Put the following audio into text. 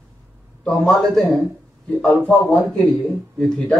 तो हम मान लेते हैं कि अल्फा 1 के लिए ये थीटा।